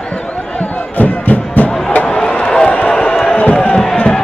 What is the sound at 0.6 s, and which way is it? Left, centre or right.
Music, left.